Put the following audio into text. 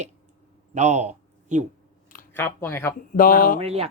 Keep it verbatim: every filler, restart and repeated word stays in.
ดอฮิว ครับว่าไงครับ ดอ ไม่ได้เรียก